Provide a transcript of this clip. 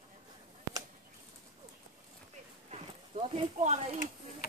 昨天挂了一只。